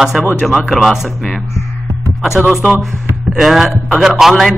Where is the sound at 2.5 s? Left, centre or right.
Centre.